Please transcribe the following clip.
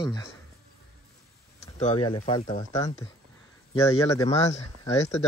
Niñas. Todavía le falta bastante. Ya de ahí a las demás, a estas ya.